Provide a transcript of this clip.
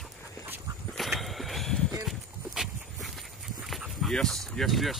Yes, yes, yes.